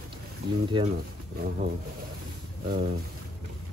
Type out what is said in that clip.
阴天了，然后。